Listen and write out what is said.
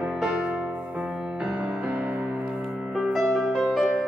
(no speech)